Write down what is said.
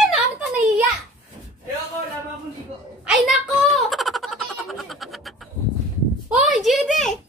Ano to nahiya? Ayoko, wala ba akong ligo. Ay, nako! Hoy, JD!